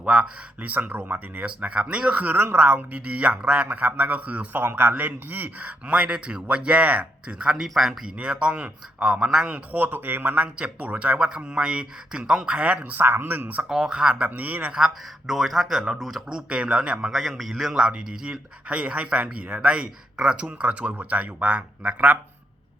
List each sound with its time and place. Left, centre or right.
0.0 s a man's voice: right
2.7 s a man's voice: right
4.6 s a man's voice: right; by 7.6 s centre
7.7 s speech: centre
8.2 s a man's voice: right
9.7 s a man's voice: right; by 12.5 s centre
12.5 s a man's voice: right
12.8 s speech: right
13.7 s a man's voice: centre; by 14.7 s right
14.7 s speech: centre
16.5 s speech: centre
17.1 s speech: centre
18.3 s a man's voice: right